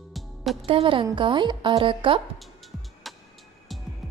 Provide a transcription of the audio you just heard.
கொத்தவரங்காய் அரை கப்.